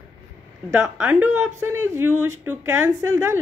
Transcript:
The undo option is used to cancel the